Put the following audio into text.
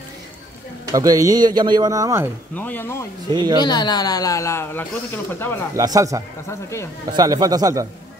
Ok, y ya no lleva nada más, ¿eh? No, ya no. Sí, ya no. La cosa que nos faltaba, la salsa. La salsa aquella. La sal, le falta salsa.